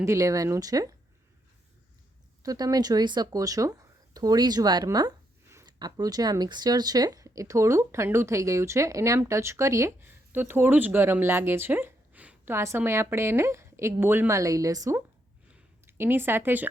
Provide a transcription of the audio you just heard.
બાંધી લેવાનું છે. તો તમે જોઈ શકો છો, થોડી જ વારમાં આપણું જે આ મિક્સચર છે એ થોડું ઠંડુ થઈ ગયું છે. એને આમ ટચ કરીએ તો થોડું જ ગરમ લાગે છે. તો આ સમયે આપણે એને એક બોલમાં લઈ લેશું. એની સાથે જ.